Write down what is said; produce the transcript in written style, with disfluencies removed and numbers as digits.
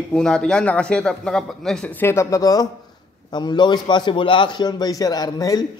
Po natin yan, naka-set up na to. Lowest possible action by Sir Arnel.